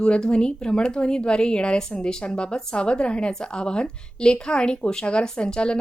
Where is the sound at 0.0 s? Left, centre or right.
Left.